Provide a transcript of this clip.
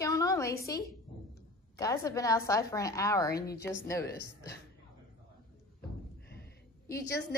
Going on, Lacey? Guys have been outside for an hour and you just noticed. You just